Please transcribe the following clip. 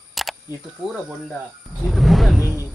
ಈತ ಪೂರ ಬೊಂಡ, ಈತ ಪೂರ ನೆಯ್ಯಿ.